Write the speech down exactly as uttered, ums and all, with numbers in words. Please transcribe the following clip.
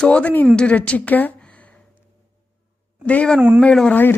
சோதனையினின்று ரட்சிக்க தேவன் உண்மையுள்ளவராய்.